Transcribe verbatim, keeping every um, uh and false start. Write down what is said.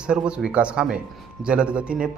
सर्वच विकास कामे जलद गतीने.